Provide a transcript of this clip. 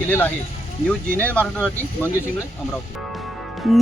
केलेलं आहे. न्यूज जी9 महाराष्ट्रासाठी मंगेश इंगळे, अमरावती.